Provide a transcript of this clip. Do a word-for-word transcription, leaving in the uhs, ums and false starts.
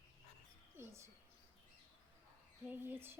এই যে হয়ে গিয়েছে।